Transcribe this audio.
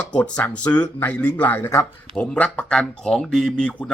กดสั่งซื้อในลิงก์ไลน์นะครับ ผมรับประกันของดีมีคุณ